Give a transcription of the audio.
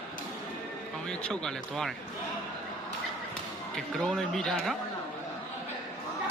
ကောင်ရဲ့ချုပ်ကလည်းသွားတယ်ကဲကရုံးလေးမိထားနော်။